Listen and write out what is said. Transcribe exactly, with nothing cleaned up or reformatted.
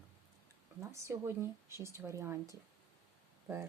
У нас сьогодні шість варіантів.